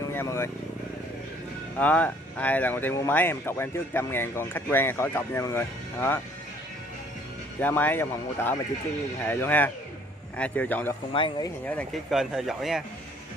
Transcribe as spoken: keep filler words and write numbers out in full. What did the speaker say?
Nha mọi người. Đó, ai lần đầu tiên mua máy em cọc em trước trăm ngàn, còn khách quen khỏi cọc nha mọi người. Đó, giá máy trong phần mô tả mà chỉ liên hệ luôn ha. Ai chưa chọn được con máy ý thì nhớ đăng ký kênh theo dõi nha.